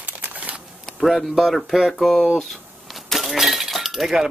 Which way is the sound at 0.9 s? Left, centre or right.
Centre.